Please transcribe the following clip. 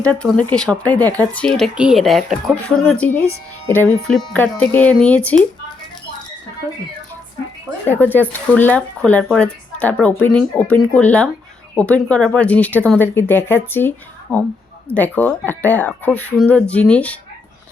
এটা তোমাদেরকে সবটাই দেখাচ্ছি। এটা কি? এটা একটা খুব সুন্দর জিনিস। এটা আমি ফ্লিপকার্ট থেকে নিয়েছি। দেখো, জাস্ট খুললাম, খোলার পরে তারপর ওপেন করলাম। ওপেন করার পর জিনিসটা তোমাদেরকে দেখাচ্ছি। দেখো, একটা খুব সুন্দর জিনিস।